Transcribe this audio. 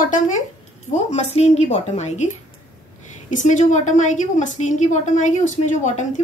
Bottom है वो muslin की बॉटम आएगी, इसमें जो बॉटम आएगी वो मसलिन की बॉटम आएगी, उसमें जो बॉटम थी।